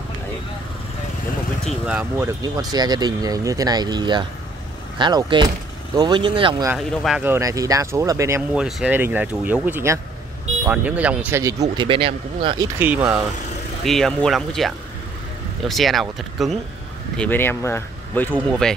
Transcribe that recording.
Đấy. Nếu mà quý chị mà mua được những con xe gia đình như thế này thì khá là ok. Đối với những cái dòng Innova G này thì đa số là bên em mua xe gia đình là chủ yếu quý chị nhé. Còn những cái dòng xe dịch vụ thì bên em cũng ít khi mà đi mua lắm quý chị ạ. Nếu xe nào thật cứng thì bên em mới thu mua về.